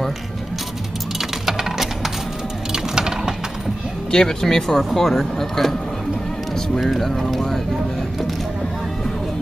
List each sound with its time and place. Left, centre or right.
1.4 s a sound: centre
2.7 s music: centre
4.1 s speech: centre
6.8 s speech: centre